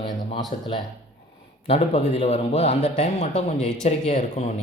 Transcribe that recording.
இந்த மாதத்தில் நடுப்பகுதியில் வரும்போது அந்த டைம் மட்டும் கொஞ்சம் எச்சரிக்கையாக இருக்கணும்.